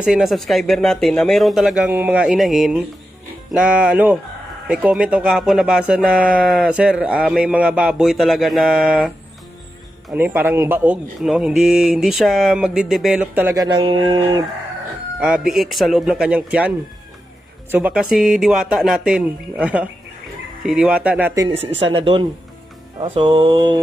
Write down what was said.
Kasi na subscriber natin na mayroon talagang mga inahin na ano, may comment ako kahapon nabasa na, sir, may mga baboy talaga na ano yun, parang baog, no? Hindi siya magde-develop talaga ng biik sa loob ng kanyang tiyan. So baka si Diwata natin. Si Diwata natin isa na doon. So